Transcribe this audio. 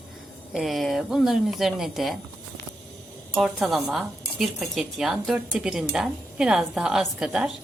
Bunların üzerine de ortalama bir paket yağ, dörtte birinden biraz daha az kadar.